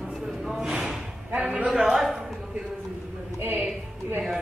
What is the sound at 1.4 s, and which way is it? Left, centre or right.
Speech, right.